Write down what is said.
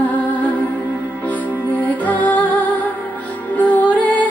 내가 노래.